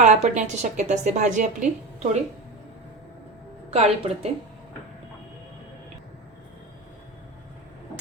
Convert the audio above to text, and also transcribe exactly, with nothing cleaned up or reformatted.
काळा पडण्याची शक्यता असते, भाजी आपली थोडी काळी पडते.